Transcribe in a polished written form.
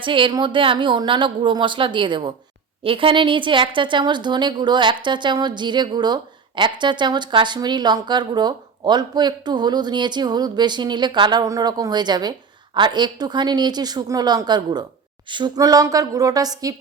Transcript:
এর মধ্যে আমি অন্যান্য গুঁড়ো মশলা দিয়ে দেবো। এখানে নিয়েছি 1 চা চামচ ধনে গুঁড়ো, 1 চা চামচ জিরে গুঁড়ো, 1 চা চামচ কাশ্মীরি লঙ্কার গুঁড়ো, অল্প একটু হলুদ নিয়েছি, হলুদ বেশি নিলে কালার অন্যরকম হয়ে যাবে। আর একটুখানি নিয়েছি শুকনো লঙ্কার গুঁড়ো। শুকনো লঙ্কার গুঁড়োটা স্কিপ।